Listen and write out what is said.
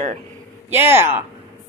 Yeah.